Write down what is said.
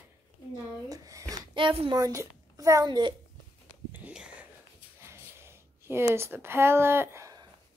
No. Never mind. Found it. Here's the palette.